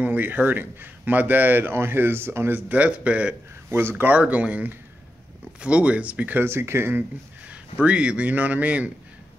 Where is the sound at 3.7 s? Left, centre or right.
Right.